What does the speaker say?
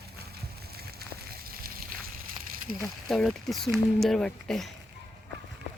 बघा, तळं किती सुंदर वाटतंय.